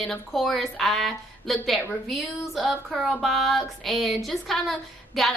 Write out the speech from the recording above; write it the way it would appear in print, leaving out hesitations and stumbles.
And of course, I looked at reviews of CurlBox and just kind of got